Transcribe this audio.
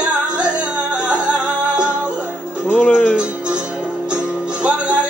¡Ole! Guardaré.